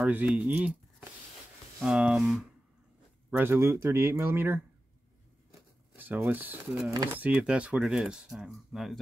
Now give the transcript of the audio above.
RZE Resolute 38 millimeter. So let's see if that's what it is. I'm not